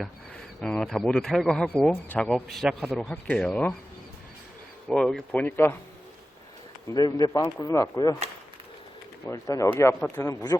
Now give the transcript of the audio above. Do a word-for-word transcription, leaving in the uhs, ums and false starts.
어, 다 모두 탈거하고 작업 시작하도록 할게요. 뭐 여기 보니까 군데군데 빵꾸도 났고요. 뭐 일단 여기 아파트는 무조건.